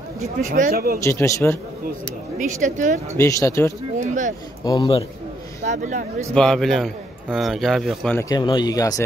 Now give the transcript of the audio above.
71 71 5 4 5 4 11 11. Babilon. Babilon. Ha, gap yo'q, manaki mana egasi.